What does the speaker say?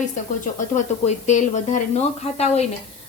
શકો છો, અથવા તો કોઈ તેલ વધારે ન ખાતા હોય ને.